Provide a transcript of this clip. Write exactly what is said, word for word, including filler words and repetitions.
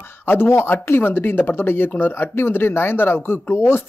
அதுவும் அட்லி வந்துட்டு இந்த படத்தோட இயக்குனர். அட்லி வந்துட்டு நயன்தாராவுக்கு க்ளோஸ்.